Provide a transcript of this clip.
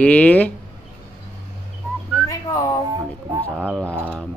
Assalamualaikum. Waalaikumsalam.